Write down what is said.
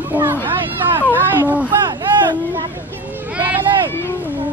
Naik, naik, cepat. Balik.